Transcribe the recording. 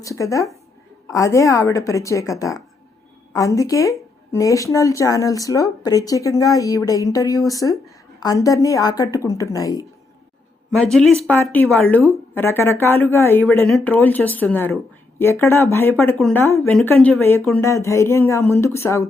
కదా, అదే ఆవిడ ప్రత్యేకత. అందుకే నేషనల్ ఛానల్స్లో ప్రత్యేకంగా ఈవిడ ఇంటర్వ్యూస్ అందరినీ ఆకట్టుకుంటున్నాయి. మజ్లిస్ పార్టీ వాళ్ళు రకరకాలుగా ఈవిడను ట్రోల్ చేస్తున్నారు. ఎక్కడా భయపడకుండా, వెనుకంజ వేయకుండా ధైర్యంగా ముందుకు సాగుతున్నారు.